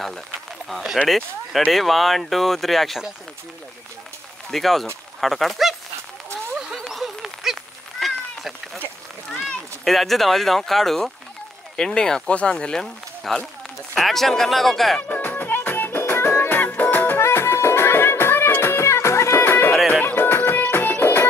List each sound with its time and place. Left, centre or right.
0.7 s speech: centre
4.5 s speech: centre
6.9 s a sound: centre
8.0 s cat: centre
9.3 s a sound: centre
9.8 s speech: centre
12.8 s speech: centre
15.0 s music: left